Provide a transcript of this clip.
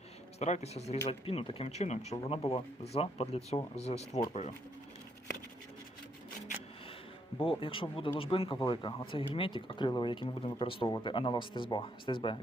Старайтеся зрізати піну таким чином, щоб вона була заподлицо з створкою. Бо якщо буде ложбинка велика, оцей герметик акриловий, який ми будемо використовувати, аналог з ТСБ.